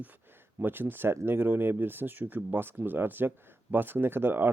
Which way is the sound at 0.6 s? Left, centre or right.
Right.